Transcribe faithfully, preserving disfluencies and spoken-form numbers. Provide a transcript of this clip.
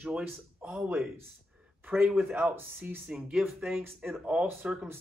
Rejoice always. Pray without ceasing. Give thanks in all circumstances.